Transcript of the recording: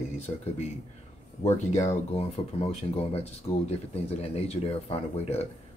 So it could be working out, going for promotion, going back to school, different things of that nature. They'll find a way to